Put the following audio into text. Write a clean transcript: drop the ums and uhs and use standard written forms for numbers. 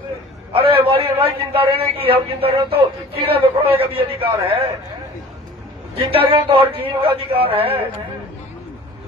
अरे हमारी लड़ाई जिंदा रहने की, हम जिंदा रहे तो कीड़े मकोड़े का भी अधिकार है, जिंदा रहने तो हर जीव का अधिकार है।